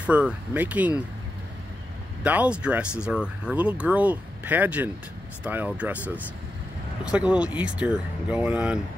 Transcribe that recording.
For making dolls dresses or little girl pageant style dresses. Looks like a little Easter going on.